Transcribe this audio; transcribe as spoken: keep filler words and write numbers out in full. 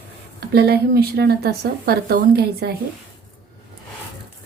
आपल्याला हे मिश्रण आता असं परतवून घ्यायचं आहे.